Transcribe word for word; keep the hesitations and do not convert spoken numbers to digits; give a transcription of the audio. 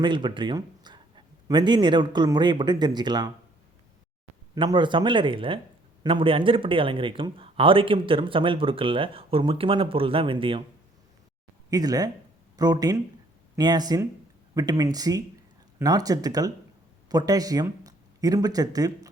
நன்மைகள் பற்றியும் வெந்தய நீரை உட்கொள்ளும் முறையை பற்றியும் தெரிஞ்சுக்கலாம். நம்மளோட சமையலறையில் நம்முடைய அஞ்சரைப்பட்டி அலங்கரிக்கும் ஆரோக்கியம் தரும் சமையல் பொருட்களில் ஒரு முக்கியமான பொருள் தான் வெந்தயம். இதில் protein, niacin, vitamin C, நார்ச்சத்துக்கள், potassium, இரும்புச்சத்து.